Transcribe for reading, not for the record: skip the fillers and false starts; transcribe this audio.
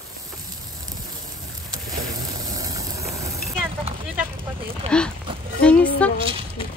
여기 앉아. 의자 갖고 와서 이렇게 앉아. 팽 있어?